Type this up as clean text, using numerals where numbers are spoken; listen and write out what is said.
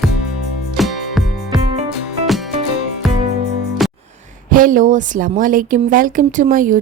Hello, അസ്സലാമു അലൈക്കും. Welcome to my